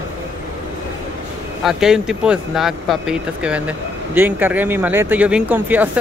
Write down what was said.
Aquí hay un tipo de snack, papitas que venden. Ya encargué mi maleta, yo bien confiado.